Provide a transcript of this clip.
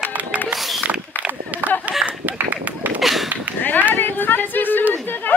Allez, 36 sur le terrain.